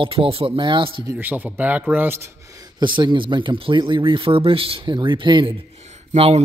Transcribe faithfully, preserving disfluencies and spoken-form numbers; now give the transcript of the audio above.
twelve foot mast, you get yourself a backrest. This thing has been completely refurbished and repainted. Now when